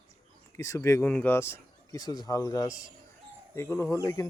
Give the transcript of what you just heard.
কিছু বেগুন গাছ, কিছু ঝাল গাছ, এগুলো হলে কিন্তু।